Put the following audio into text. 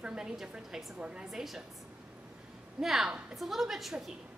For many different types of organizations. Now, it's a little bit tricky.